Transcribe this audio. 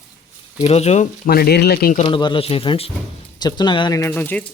ఈరోజు మన డైరీలోకి ఇంకా 2 బర్రెలు వచ్చినాయి ఫ్రెండ్స్. చెప్తున్నా కదా నిన్నటి నుంచి.